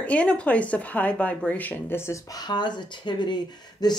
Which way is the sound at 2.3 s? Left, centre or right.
Left.